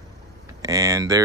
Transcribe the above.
And there